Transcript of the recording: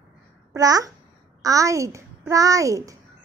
প্রা I'd, pride.